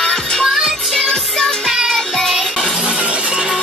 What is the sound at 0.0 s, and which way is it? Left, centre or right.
Music, centre.